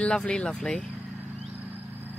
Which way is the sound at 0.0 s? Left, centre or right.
Left.